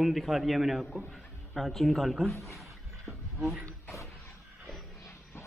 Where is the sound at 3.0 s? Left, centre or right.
Centre.